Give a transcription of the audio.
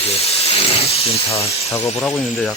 지금 다 작업을 하고 있는데 약